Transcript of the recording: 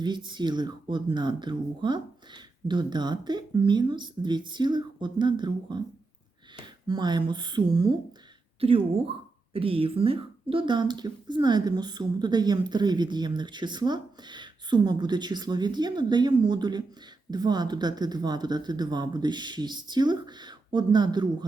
2,1 друга додати мінус 2,1 друга. Маємо суму трьох рівних доданків. Знайдемо суму, додаємо три від'ємних числа. Сума буде число від'ємне, додаємо модулі. 2 додати 2 додати 2 буде 6 цілих, 1 друга.